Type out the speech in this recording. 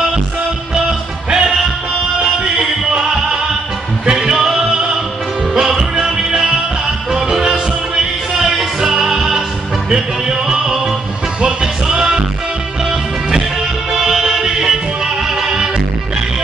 Son dos enamoran igual que yo, con una mirada, con una sonrisa y zas, que yo, porque solo son dos enamoran igual que yo.